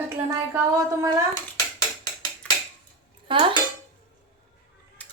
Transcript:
नाही का हो तुम्हाला? हा.